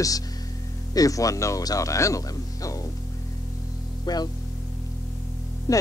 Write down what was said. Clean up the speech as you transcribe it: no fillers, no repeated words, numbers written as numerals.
If one knows how to handle them. Oh. Well,